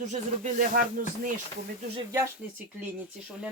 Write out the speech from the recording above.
Дуже зробили гарну знижку. Ми дуже вдячні цій клініці, що вони.